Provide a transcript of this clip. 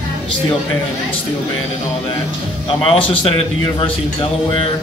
Steel pan and steel band and all that. I also studied at the University of Delaware.